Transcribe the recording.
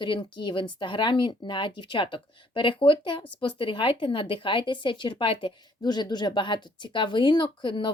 Сторінки в інстаграмі на дівчаток. Переходьте, спостерігайте, надихайтеся, черпайте дуже-дуже багато цікавинок.